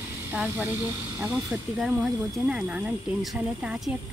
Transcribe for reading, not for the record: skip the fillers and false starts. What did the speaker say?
তারপরে যে এখন সত্যিকার মহারাজ বলছে না, নানান টেনশানেতে আছে একটু।